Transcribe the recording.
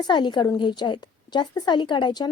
साली काढून घ्यायच्या आहेत. जास्त साली काढायच्या.